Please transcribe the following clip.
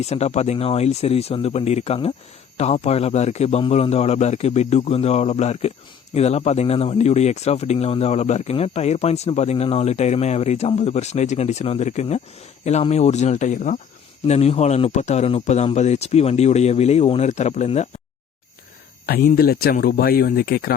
ரீசெண்டாக பார்த்தீங்கன்னா oil service வந்து பண்ணியிருக்காங்க. டாப் அவைலபிளாக இருக்குது, பம்பர் வந்து அவைலபிளாக இருக்குது, பெட்டுக்கு வந்து அவைலபிளாக இருக்குது. இதெல்லாம் பார்த்தீங்கன்னா அந்த வண்டியுடைய எக்ஸ்ட்ரா ஃபிட்டிங்கில் வந்து அவைலபிளாக இருக்குங்க. டயர் பாயிண்ட்ஸ்னு பார்த்தீங்கன்னா நாலு டயருமே ஆவரேஜ் 50% கண்டிஷன் வந்து இருக்குங்க. எல்லாமே ஒரிஜினல் டயர் தான். இந்த நியூ ஹாலண்ட் 3630 50 HP வண்டியுடைய விலை ஓனர் தரப்புலேருந்து 5 லட்சம் ரூபாய் வந்து கேட்குறாங்க.